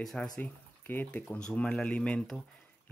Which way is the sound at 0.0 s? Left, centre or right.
Centre.